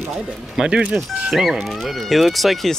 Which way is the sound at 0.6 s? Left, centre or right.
Right.